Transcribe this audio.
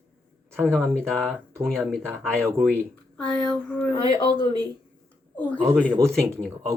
찬성합니다. 동의합니다. I agree. I agree. I ugly. Ugly는 못생긴 거.